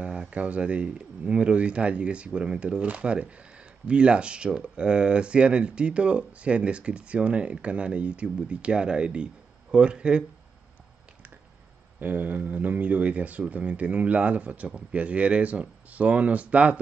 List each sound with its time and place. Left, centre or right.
0.0 s speech: right
12.0 s speech: right